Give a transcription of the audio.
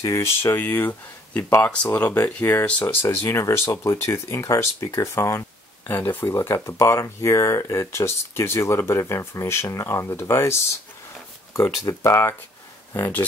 To show you the box a little bit here, so it says Universal Bluetooth InCar Speakerphone, and if we look at the bottom here, it just gives you a little bit of information on the device. Go to the back and it just